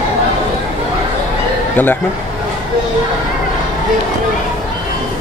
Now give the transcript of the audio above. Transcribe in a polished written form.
يلا يا أحمد.